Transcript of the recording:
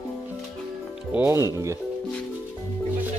Oh, nggih.